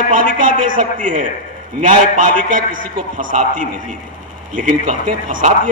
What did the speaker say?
न्यायपालिका दे सकती है। न्यायपालिका किसी को फंसाती नहीं है, लेकिन कहते हैं फंसा दिया।